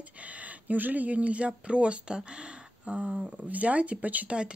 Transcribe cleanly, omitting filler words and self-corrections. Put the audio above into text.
Неужели ее нельзя просто взять и почитать?